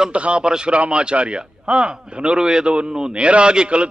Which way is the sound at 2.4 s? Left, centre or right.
Right.